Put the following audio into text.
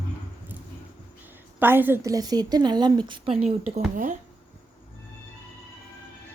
பாயசத்தில் சேர்த்து நல்லா மிக்ஸ் பண்ணி விட்டுக்கோங்க.